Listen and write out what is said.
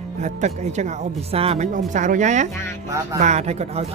ទឹកអីចឹងឲ្យអ៊ំពិសាមិញអ៊ំពិសារួចហើយបាទហើយគាត់ឲ្យ។